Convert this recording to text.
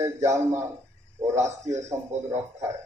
জানমাল ও রাষ্ট্রীয় সম্পদ রক্ষায়।